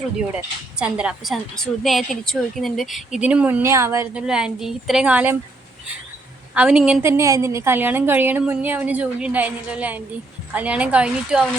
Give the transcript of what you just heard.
ശ്രുതിയോട് ചന്ദ്ര. അപ്പോൾ ശ്രുതി നേരെ തിരിച്ചു ചോദിക്കുന്നുണ്ട്, ഇതിനു മുന്നേ ആവായിരുന്നല്ലോ ആൻറ്റി, ഇത്രയും കാലം അവനിങ്ങനെ തന്നെ ആയിരുന്നില്ലേ? കല്യാണം കഴിയണ മുന്നേ അവന് ജോലി ഉണ്ടായിരുന്നില്ലല്ലോ ആൻറ്റി, കല്യാണം കഴിഞ്ഞിട്ടും അവന്.